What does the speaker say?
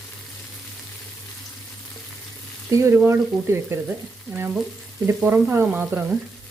തീ ഒരുപാട് കൂട്ടി വെക്കരുത്. അങ്ങനെ ആകുമ്പം ഇതിന്റെ പുറം ഭാഗം മാത്രം അങ്ങ്